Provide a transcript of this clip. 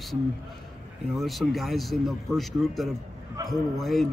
And, you know, there's some guys in the first group that have pulled away and